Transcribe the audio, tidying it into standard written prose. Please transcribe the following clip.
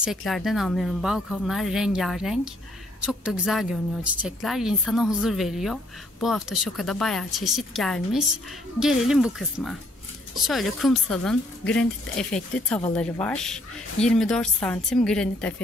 Çiçeklerden anlıyorum. Balkonlar rengarenk. Çok da güzel görünüyor çiçekler. İnsana huzur veriyor. Bu hafta Şoka'da bayağı çeşit gelmiş. Gelelim bu kısma. Şöyle kumsalın granit efektli tavaları var. 24 santim granit efektli.